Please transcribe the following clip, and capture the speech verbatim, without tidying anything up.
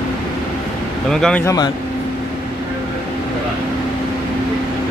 咱们刚刚上门。